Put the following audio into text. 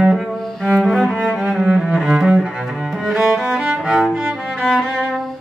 (no speech)